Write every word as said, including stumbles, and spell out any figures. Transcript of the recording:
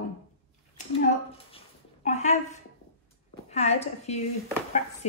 Now, I have had a few practices.